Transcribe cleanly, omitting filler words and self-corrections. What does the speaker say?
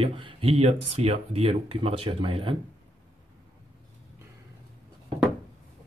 هي التصفية ديالو كيف ما غتشاهدوا معايا الآن.